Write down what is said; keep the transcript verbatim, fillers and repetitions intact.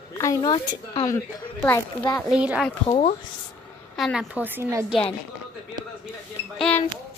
I not um like that later I post and I'm posting again. And.